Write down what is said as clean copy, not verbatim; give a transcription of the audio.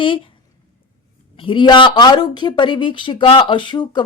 ಹಿರಿಯ ಆರೋಗ್ಯ ಪರಿವೀಕ್ಷಕ ಅಶೋಕ್.